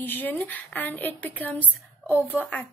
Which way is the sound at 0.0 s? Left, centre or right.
Left.